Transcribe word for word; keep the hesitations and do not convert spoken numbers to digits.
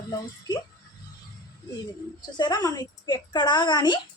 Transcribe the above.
బ్లౌజ్కి ఈ విధంగా చూసారా, మనం ఎక్కడా కానీ.